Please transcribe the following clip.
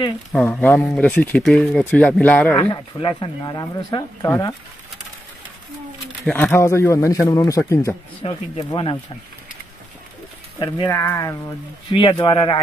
राम्ररी खिपेर चुया मिलाएर है। आँखा ठुला छन्, नराम्रो छ, तर आँखा अझ योभन्दा नि सानो बनाउन सकिन्छ। सकिन्छ, बनाउँछन्। तर मेरो चुयाद्वारा।